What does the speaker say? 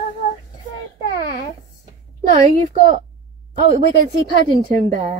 No, you've got... Oh, we're going to see Paddington Bear.